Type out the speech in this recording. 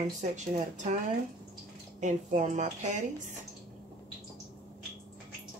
One section at a time and form my patties.